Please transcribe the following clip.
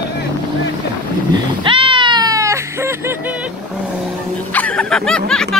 Ah!